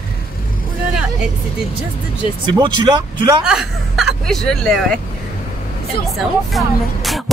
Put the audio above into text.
Ouh là là, eh, c'était just the just. C'est bon, tu l'as? Tu l'as? Oui, je l'ai, ouais. C'est un ouf.